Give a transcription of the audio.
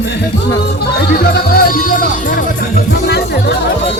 এই ভিডিওটা করো, এই ভিডিওটা।